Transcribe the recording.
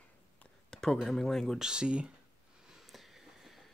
The programming language C.